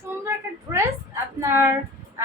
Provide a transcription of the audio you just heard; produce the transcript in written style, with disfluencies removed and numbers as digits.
সুন্দর একটা ড্রেস আপনার।